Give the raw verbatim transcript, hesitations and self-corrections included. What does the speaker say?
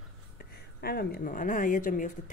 I don't know. أنا هي جميل.